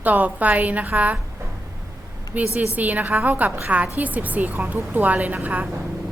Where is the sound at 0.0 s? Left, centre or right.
Centre.